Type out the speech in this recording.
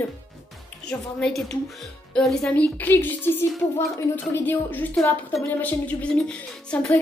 Sur Fortnite et tout. Les amis, clique juste ici pour voir une autre vidéo, juste là pour t'abonner à ma chaîne YouTube les amis. Ça me ferait